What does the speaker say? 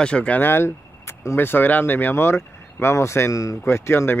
Canal. Un beso grande, mi amor. Vamos en cuestión de